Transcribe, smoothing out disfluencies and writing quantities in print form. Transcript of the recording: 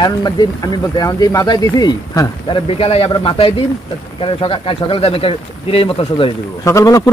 এখন আমি বলতে এখন যে মাথায় দিছি, হ্যাঁ, তাহলে বিকালে আবার মাথায় দিন, কাল সকালে আমি তীরের মতো সোজা হয়ে দিব। সকালবেলা।